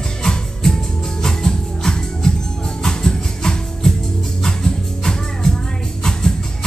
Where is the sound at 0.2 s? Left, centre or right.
Centre.